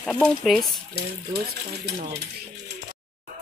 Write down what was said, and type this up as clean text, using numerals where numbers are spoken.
Tá bom o preço. Levo duas, pago 9.